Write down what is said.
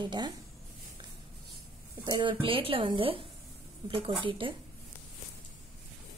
இப்போ இது ஒரு பிளேட்டில் வந்து இப்படி கொட்டிட்டு.